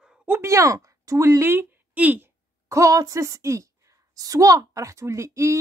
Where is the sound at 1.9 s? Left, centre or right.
Right.